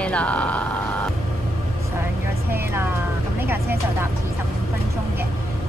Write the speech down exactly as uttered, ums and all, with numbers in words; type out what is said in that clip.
啦，上咗車啦。咁呢架車就搭二十五分鐘嘅。